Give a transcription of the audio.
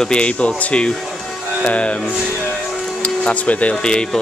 Be able to that's where they'll be able